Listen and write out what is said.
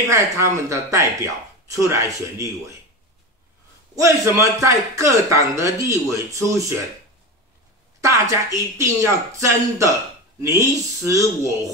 派他们的代表出来选立委？为什么在各党的立委初选，大家一定要争得你死我？